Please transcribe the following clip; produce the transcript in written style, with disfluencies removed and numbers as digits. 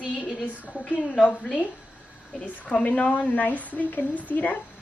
See, it is cooking lovely. It is coming on nicely. Can you see that?